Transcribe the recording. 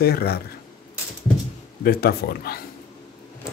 Cerrar de esta forma.